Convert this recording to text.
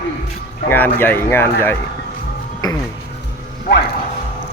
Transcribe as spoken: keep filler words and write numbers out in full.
งานใหญ่งานใหญ่